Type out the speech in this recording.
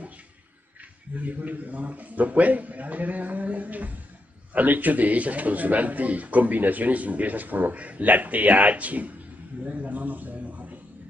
No puede. Han hecho de esas consonantes combinaciones inglesas como la TH.